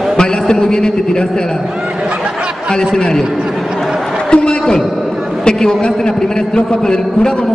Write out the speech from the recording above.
Bailaste muy bien y te tiraste al escenario. Tú, Michael, te equivocaste en la primera estrofa, pero el jurado no.